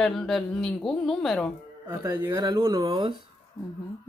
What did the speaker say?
Ningún número. Hasta llegar al 1, vamos.